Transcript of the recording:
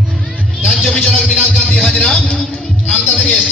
রাজ্য বিচারক মৃণাল কান্তি হাজরা আমতা থেকে।